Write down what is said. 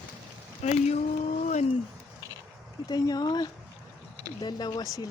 Ayun. Kita nyo? Dalawa sila.